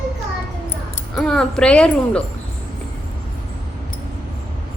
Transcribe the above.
Prayer రూమ్లో.